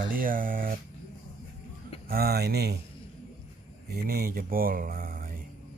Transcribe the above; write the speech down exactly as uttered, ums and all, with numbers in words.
Lihat. Nah, ini. Ini jebol. Nah, ini.